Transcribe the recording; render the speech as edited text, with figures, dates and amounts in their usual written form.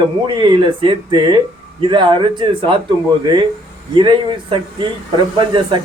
மூலிகையில் சேர்த்து இதை அரைச்சி சாத்தும் போது இறை சக்தி, பிரபஞ்ச சக்தி.